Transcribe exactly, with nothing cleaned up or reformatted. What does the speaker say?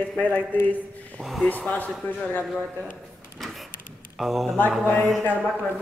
It's made like this. Dishwasher, refrigerator got to be right there. The Oh my God. microwave, got a microwave.